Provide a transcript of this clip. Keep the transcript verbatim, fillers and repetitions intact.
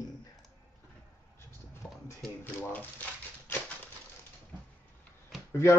Justin Fontaine for the Wild. We've got